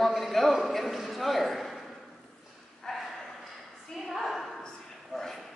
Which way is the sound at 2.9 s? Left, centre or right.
Centre.